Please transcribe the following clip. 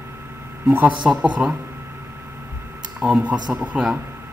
مخصصات أخرى أو مخصصات أخرى.